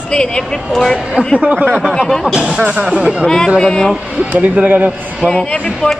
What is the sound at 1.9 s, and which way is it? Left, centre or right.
Speech, centre.